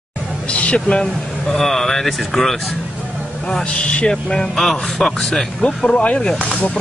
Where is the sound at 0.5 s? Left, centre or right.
Left.